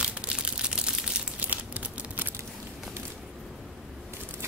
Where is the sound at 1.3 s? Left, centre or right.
Right.